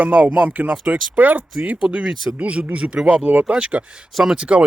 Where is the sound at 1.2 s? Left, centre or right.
Right.